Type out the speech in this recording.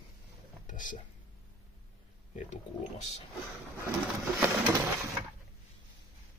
Tässä etukulmassa.